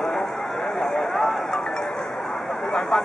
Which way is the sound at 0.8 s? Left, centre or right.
Centre.